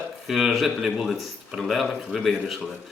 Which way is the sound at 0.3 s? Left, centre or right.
Centre.